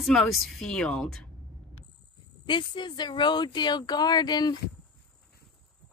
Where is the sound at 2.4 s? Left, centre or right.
Left.